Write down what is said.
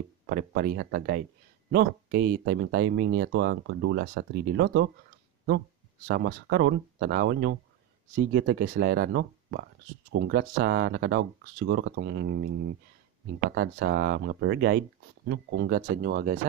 Pare-pareha ta guide, no? Kay timing-timing niya to ang pagdula sa 3D Lotto, no? Sama sa karon, tan-awan nyo, sige ta kay slayran, no? Ba, congrats sa nakadaog siguro katong ming patad sa mga player guide, no? Congrats sa inyo guys ha.